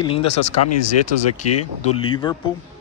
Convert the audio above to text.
Linda essas camisetas aqui do Liverpool.